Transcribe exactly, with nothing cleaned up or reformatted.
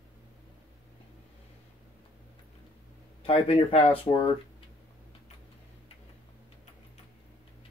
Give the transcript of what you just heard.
Type in your password.